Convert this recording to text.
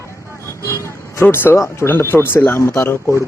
Fruits చూడండి, fruits ఇలా అమ్ముతారు. కోడి.